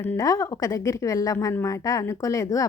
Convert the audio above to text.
ఒక దగ్గరికి వెళ్ళామన్నమాట. అనుకోలేదు.